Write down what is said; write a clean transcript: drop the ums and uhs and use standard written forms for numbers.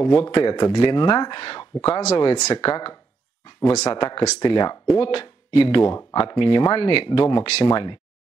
Вот эта длина указывается как высота костыля от и до, от минимальной до максимальной.